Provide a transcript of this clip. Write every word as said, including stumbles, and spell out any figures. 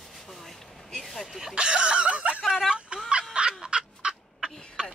Ay, hija de tu pinche madre. ¿Y esa cara? Hija.